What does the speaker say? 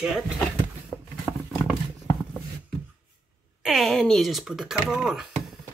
And you just put the cover on.